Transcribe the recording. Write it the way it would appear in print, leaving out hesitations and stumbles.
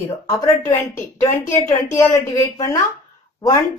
அப்புறம் 20, 20 20ஆல டிவைட் பண்ணா 1.